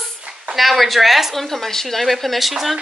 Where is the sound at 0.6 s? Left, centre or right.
Centre.